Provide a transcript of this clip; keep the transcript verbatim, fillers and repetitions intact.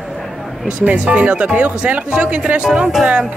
Dus de mensen vinden dat ook heel gezellig. Dus ook in het restaurant uh,